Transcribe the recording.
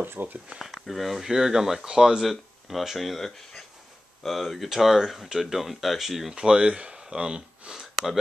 Moving over here, I got my closet. I'm not showing you there. The guitar, which I don't actually even play. My